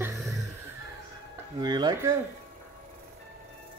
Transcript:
Do you like it?